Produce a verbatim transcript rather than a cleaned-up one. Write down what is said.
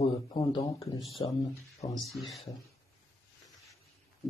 Pendant que nous sommes pensifs.